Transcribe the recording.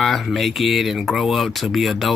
make it and grow up to be adults.